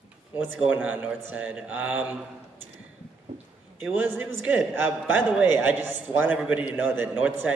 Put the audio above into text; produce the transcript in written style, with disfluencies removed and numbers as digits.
What's going on, Northside? It was good. By the way, I just want everybody to know that Northside